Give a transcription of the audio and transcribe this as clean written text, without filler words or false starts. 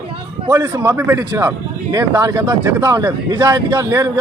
Police మభ్య పెట్టించినారు. నేను దానికంతా జగుతా ఉండలేదు. నిజాయితీగా నేను.